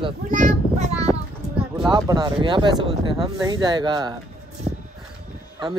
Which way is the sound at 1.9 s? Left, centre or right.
Centre.